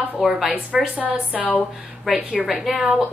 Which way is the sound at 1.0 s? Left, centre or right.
Right.